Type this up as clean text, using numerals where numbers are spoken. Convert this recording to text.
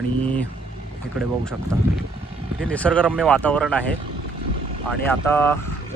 आणि इकडे बघू शकता, किती निसर्गरम्य वातावरण आहे. आणि आता.